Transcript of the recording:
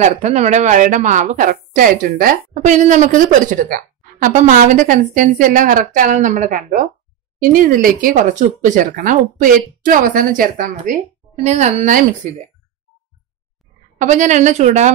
അർത്ഥം നമ്മുടെ വടയുടെ മാവ് കറക്റ്റ് ആയിട്ടുണ്ട്. അപ്പൊ ഇനി നമുക്കിത് പൊരിച്ചെടുക്കാം. അപ്പൊ മാവിന്റെ കൺസിസ്റ്റൻസി എല്ലാം കറക്റ്റ് ആണെന്ന് നമ്മൾ കണ്ടു. ഇനി ഇതിലേക്ക് കുറച്ച് ഉപ്പ് ചേർക്കണം. ഉപ്പ് ഏറ്റവും അവസാനം ചേർത്താൽ മതി. പിന്നെ നന്നായി മിക്സ് ചെയ്യുക. അപ്പൊ ഞാൻ എണ്ണ ചൂടാൻ